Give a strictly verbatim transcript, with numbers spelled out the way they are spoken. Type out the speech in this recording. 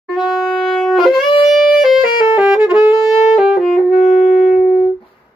(no speech)